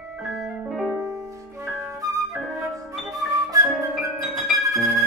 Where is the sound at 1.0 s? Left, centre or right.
Right.